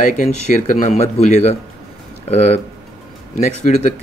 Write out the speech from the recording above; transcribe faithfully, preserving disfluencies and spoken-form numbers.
Like and share करना मत भूलिएगा। नेक्स्ट वीडियो तक।